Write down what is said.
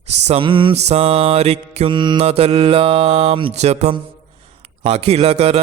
സംസാരിക്കുന്നതെല്ലാം ജപം. അഖിലകര.